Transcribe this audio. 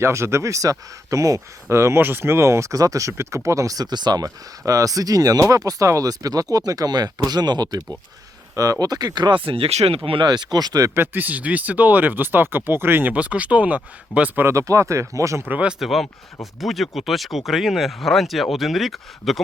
Я вже дивився, тому можу сміливо вам сказати, що під капотом все те саме. Сидіння нове поставили з підлокотниками пружинного типу. Отакий красень, якщо я не помиляюсь, коштує 5200 доларів. Доставка по Україні безкоштовна, без передоплати. Можемо привезти вам в будь-яку точку України. Гарантія один рік.